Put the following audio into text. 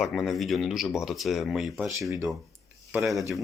Так, в мене відео не дуже багато, це мої перші відео. Переглядів.